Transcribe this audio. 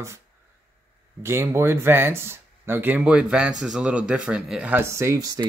Game Boy Advance. Now Game Boy Advance is a little different. It has save state.